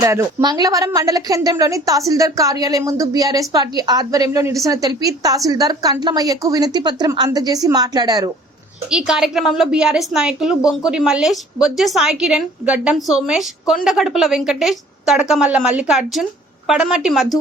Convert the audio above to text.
మంగళవారం మండల కేంద్రంలోని తహసీల్దార్ కార్యాలయం ముందు బీఆర్ఎస్ పార్టీ ఆధ్వర్యంలో నిరసన తెలిపి తహసీల్దార్ కంట్లమయ్యకు వినతి పత్రం అందజేసి మాట్లాడారు. ఈ కార్యక్రమంలో బీఆర్ఎస్ నాయకులు బొంకూరి మల్లేష్, బొజ్జ సాయి కిరణ్, గడ్డం సోమేష్, కొండగడుపుల వెంకటేష్, తడకమల్ల మల్లికార్జున్, పడమటి మధు,